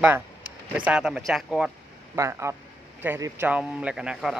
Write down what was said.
បាទដោយសារតែម្ចាស់គាត់បាទអត់ចេះរៀបចំលក្ខណៈគាត់។